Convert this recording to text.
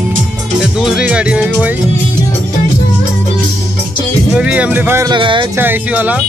ये दूसरी गाड़ी में भी वही, इसमें भी एम्पलीफायर लगाया है अच्छा एसी वाला।